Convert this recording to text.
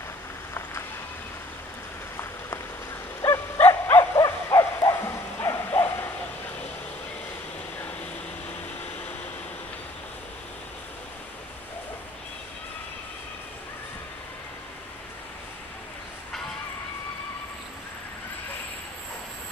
(no speech)